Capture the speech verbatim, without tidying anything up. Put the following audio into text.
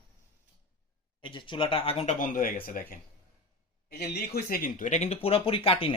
এই যে চুলাটা আগুনটা বন্ধ হয়ে গেছে দেখেন, এই যে লিক হয়েছে কিন্তু এটা কিন্তু পুরোপুরি কাটি নাই।